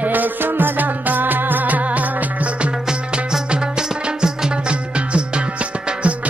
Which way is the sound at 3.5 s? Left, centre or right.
Centre.